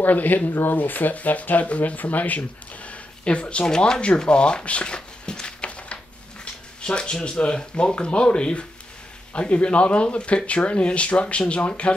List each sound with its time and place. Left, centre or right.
0.0 s speech: left